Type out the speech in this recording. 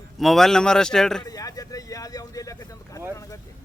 Mobile number ಅಷ್ಟು ಹೇಳ್ರಿ.